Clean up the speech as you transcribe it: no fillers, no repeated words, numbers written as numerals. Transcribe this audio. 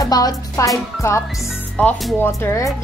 About 5 cups of water.